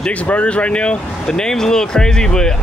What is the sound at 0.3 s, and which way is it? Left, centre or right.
Speech, centre.